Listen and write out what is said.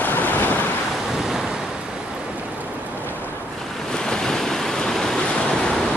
(no speech)